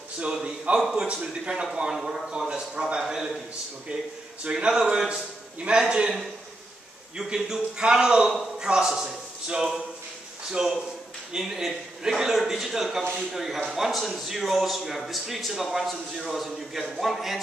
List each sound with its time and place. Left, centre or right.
0.2 s a man's voice: centre
3.0 s a man's voice: centre
7.2 s a man's voice: centre